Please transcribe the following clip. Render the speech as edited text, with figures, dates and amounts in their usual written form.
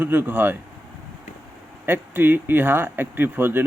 সুযোগ হয়। ইহা একটি ফজিলত।